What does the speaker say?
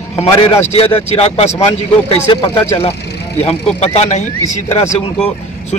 हमारे राष्ट्रीय अध्यक्ष चिराग पासवान जी को कैसे पता चला ये हमको पता नहीं, किसी तरह से उनको।